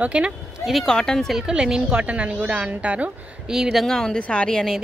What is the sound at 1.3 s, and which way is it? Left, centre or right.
A woman's voice, centre.